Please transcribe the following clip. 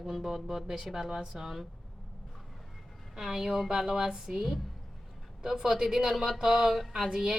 বউত বউত বেশি ভালা আছন। আঁইও ভালা আছি। তো ফতিদিনর মতো আজিয়া।